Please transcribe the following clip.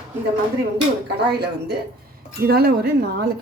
இந்த மாதிரி வந்து ஒரு கடாயில் வந்து இதால் ஒரு 4